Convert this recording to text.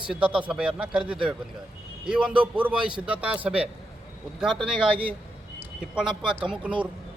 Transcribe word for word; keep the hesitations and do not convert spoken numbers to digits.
ಸಿದ್ಧತಾ ಸಭೆಯನ್ನು ಕರೆದಿದ್ದೇವೆ ಬಂಧುಗಳೇ. ಈ ಒಂದು ಪೂರ್ವಭಾವಿ ಸಿದ್ಧತಾ ಸಭೆ ಉದ್ಘಾಟನೆಗಾಗಿ ತಿಪ್ಪಣ್ಣಪ್ಪ ಕಮಕನೂರ್.